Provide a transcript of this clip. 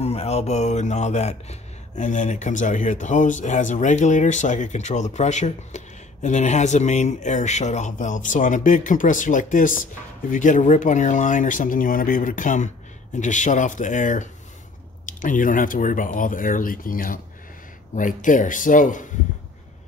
Elbow and all that. And then it comes out here at the hose. It has a regulator so I can control the pressure. And then it has a main air shutoff valve. So on a big compressor like this, if you get a rip on your line or something, you want to be able to come and just shut off the air, and you don't have to worry about all the air leaking out right there. So